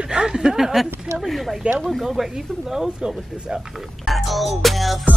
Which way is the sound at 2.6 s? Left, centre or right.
Centre.